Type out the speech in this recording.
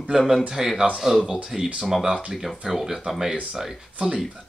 Implementeras över tid så man verkligen får detta med sig för livet.